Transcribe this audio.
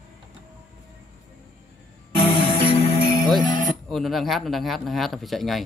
Ôi, ôi nó đang hát, nó đang hát, nó hát, nó phải chạy ngay.